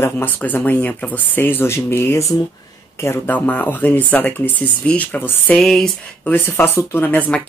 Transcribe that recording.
Gravo umas coisas amanhã pra vocês, hoje mesmo. Quero dar uma organizada aqui nesses vídeos pra vocês. Vou ver se eu faço tudo nas minhas maquiagens.